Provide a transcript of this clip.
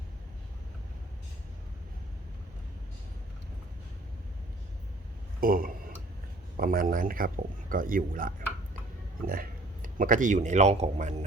ประมาณนั้นครับผมก็อยู่ละ นะ มันก็จะอยู่ในร่องของมัน